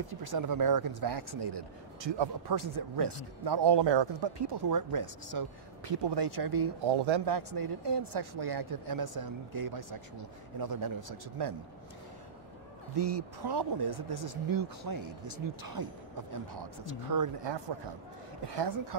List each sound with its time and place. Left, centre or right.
0.1 s speech: right
12.9 s speech: right
17.4 s speech: right